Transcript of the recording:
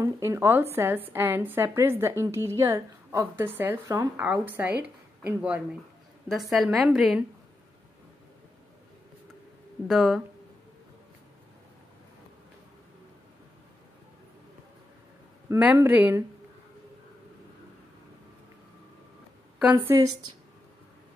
In all cells and separates the interior of the cell from outside environment. The cell membrane consists